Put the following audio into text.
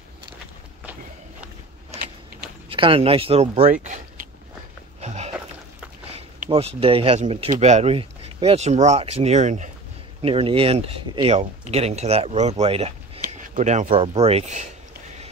It's kind of a nice little break. Most of the day hasn't been too bad. We had some rocks nearing the end, you know, getting to that roadway to go down for a break.